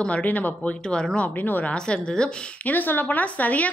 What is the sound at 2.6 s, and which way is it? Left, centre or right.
A woman's voice, left.